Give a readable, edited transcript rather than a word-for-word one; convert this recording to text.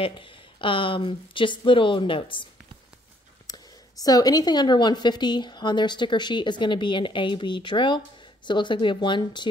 Just little notes. So anything under 150 on their sticker sheet is going to be an AB drill. So it looks like we have 1, 2,